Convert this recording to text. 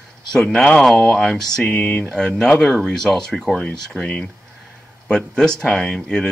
So now I'm seeing another results recording screen, but this time it